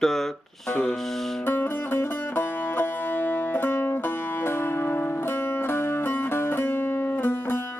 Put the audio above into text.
4 sus.